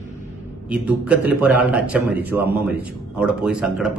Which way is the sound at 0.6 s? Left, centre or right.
Centre.